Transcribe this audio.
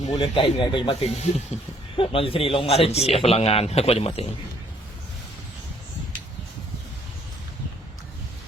หมูเรือนไกลเหนื่อยไปมาถึง นอนอยู่ที่นี่ลงมาได้กิน เสียพลังงานกว่าจะมาถึง